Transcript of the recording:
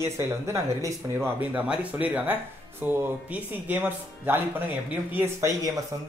PS5ல வந்து நாங்கள் ரிலீஸ் பண்ணிடுவோம் அப்படின்ற மாதிரி சொல்லியிருக்காங்க. So PC gamers jolly பண்ணுங்க. எப்படியும் PS5 gamers வந்து.